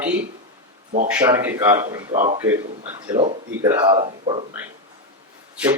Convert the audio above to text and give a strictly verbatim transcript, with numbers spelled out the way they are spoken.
మోక్షానికి కారకమైన రాహుకేతు మధ్యలో ఈ గ్రహాలన్నీ పడున్నాయి.